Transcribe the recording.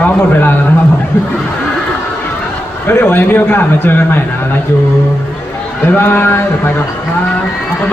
ก็หมดเวลาแล้วนะครับผม ก็เดี๋ยวไว้มีโอกาสมาเจอกันใหม่นะ Like you บ๊ายบายเดี๋ยวไปก่อนครับขอบคุณ。